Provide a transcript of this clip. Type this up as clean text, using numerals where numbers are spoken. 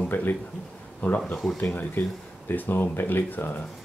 Backlit, don't rub the whole thing. Okay, there's no backlit.